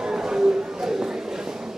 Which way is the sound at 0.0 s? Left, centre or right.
Centre.